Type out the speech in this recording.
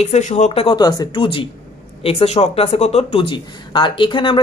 X এর সহগটা কত আছে? 2g। X এর সহগটা আছে কত? 2g। আর এখানে আমরা